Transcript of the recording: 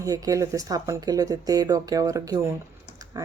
हे केले होते, स्थापन केले होते, ते डोक्यावर घेऊन.